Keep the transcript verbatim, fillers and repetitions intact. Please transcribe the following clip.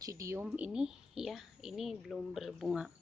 Orchidium ini ya, ini belum berbunga.